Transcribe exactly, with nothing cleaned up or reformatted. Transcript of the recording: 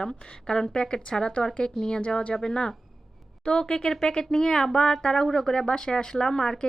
কারণ প্যাকেট ছাড়া তো আর কেক নিয়ে যাওয়া যাবে না। তো কেকের প্যাকেট নিয়ে আবার তাড়াহুড়ো করে বাসায় আসলাম। আর কেক।